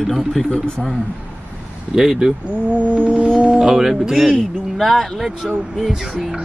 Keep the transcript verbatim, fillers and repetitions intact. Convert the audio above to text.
Don't pick up the phone. Yeah, you do. Ooh, Oh, that be connected. Do not let your bitch see.